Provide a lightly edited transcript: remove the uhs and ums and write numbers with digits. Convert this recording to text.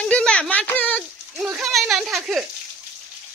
मा माथो मोखां नायनानै थाखो?